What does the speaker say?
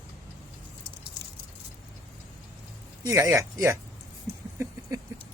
Iya, iya, iya.